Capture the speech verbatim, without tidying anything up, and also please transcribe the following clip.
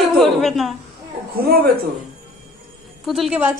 পড়বে না, ঘুমাবে তো। পুতুলকে।